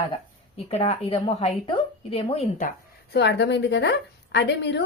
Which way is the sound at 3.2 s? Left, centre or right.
Left.